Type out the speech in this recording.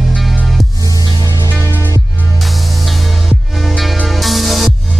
(no speech)